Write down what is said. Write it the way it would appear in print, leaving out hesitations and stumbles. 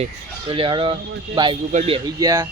તો લે હડો, બાઇક ઉપર બેસી ગયા.